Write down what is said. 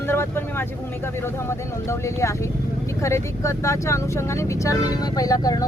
संदर्भात पण मी माझी भूमिका विरोधामध्ये नोंदवलेली आहे की खरेदी खताच्या अनुषंगाने विचार विनिमय पहिला करणं.